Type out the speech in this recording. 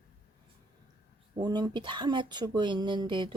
오는비 다 맞추고 있는데도.